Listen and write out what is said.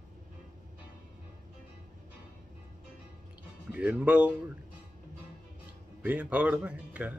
Getting bored. Being part of mankind.